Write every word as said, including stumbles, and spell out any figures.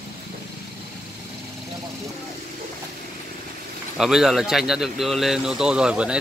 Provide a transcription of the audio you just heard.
Và bây giờ là chanh đã được đưa lên ô tô rồi. Vừa nãy.